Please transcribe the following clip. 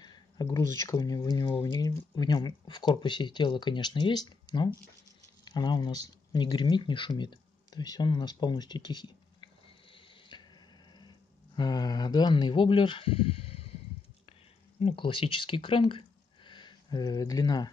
Огрузочка у него в нем в корпусе тела, конечно, есть, но она у нас не гремит, не шумит. То есть он у нас полностью тихий. Данный воблер, ну, классический крэнк, длина.